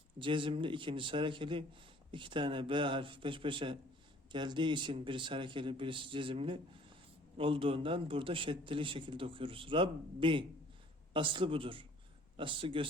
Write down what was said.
Cezimli, ikincisi harekeli. İki tane B harfi peş peşe geldiği için birisi harekeli, birisi cezimli olduğundan burada şeddeli şekilde okuyoruz. Rabbi aslı budur. Aslı.